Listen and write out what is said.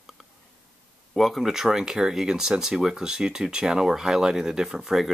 Welcome to Troy and Kara Egan's Scentsy Wickless YouTube channel. We're highlighting the different fragrances.